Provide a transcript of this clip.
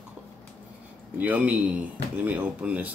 Yummy. Let me open this.